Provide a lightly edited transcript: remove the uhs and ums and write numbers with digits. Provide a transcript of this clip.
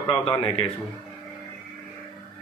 प्रावधान है क्या इसमें?